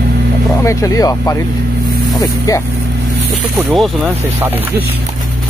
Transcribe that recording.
É, provavelmente ali, ó, aparelho. Vamos ver o que que é. Eu sou curioso, né? Vocês sabem disso.